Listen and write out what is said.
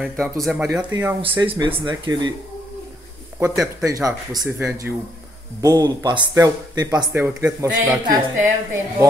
Entanto, o Zé Maria já tem há uns 6 meses, né? Que ele... Quanto tempo tem já que você vende o bolo, pastel? Tem pastel aqui dentro, mostrar Tem aqui. Pastel, tem.